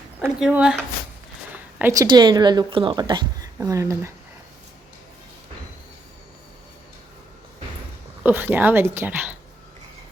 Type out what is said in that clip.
അഴിച്ചു പോവാ. അഴിച്ചിട്ട് കഴിഞ്ഞിട്ടുള്ള ലുക്ക് നോക്കട്ടെ അങ്ങനെ ഉണ്ടെന്ന്. ഓഹ്, ഞാൻ വലിക്കാടാ.